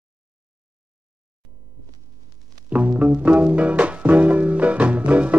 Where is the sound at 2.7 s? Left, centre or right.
Right.